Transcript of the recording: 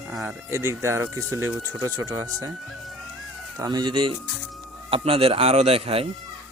আর এদিক দিয়ে আরও কিছু লেবু ছোট ছোট আছে। তো আমি যদি আপনাদের আরও দেখাই।